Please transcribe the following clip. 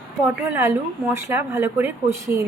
পটল আলু মশলা ভালো করে কষিয়ে।